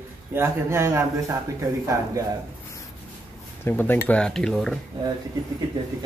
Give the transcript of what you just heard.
Ya akhirnya ngambil sapi dari kandang. Yang penting bathi, Lur. Ya, dikit-dikit jadi.